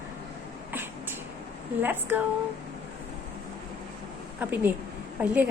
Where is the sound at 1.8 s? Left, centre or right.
Centre.